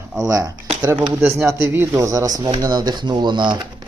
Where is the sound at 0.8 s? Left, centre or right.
Right.